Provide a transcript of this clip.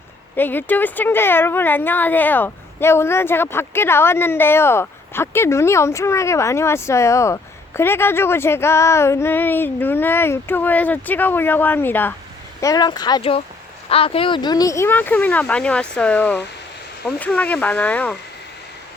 네, 유튜브 시청자 여러분 안녕하세요. 네, 오늘은 제가 밖에 나왔는데요. 밖에 눈이 엄청나게 많이 왔어요. 그래가지고 제가 오늘 이 눈을 유튜브에서 찍어보려고 합니다. 네, 그럼 가죠. 아, 그리고 눈이 이만큼이나 많이 왔어요. 엄청나게 많아요.